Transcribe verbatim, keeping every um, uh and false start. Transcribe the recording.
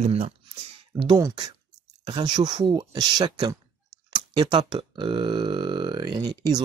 Donc غنشوفوا chaque étape يعني.